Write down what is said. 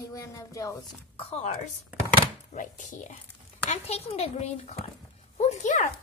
One of those cars right here. I'm taking the green car. Oh yeah.